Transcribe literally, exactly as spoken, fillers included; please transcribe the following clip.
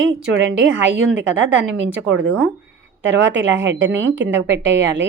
చూడండి, హై ఉంది కదా, దాన్ని మించకూడదు. తర్వాత ఇలా హెడ్ని కిందకు పెట్టేయాలి.